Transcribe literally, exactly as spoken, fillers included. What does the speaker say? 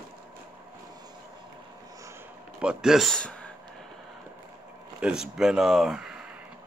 But this has been uh.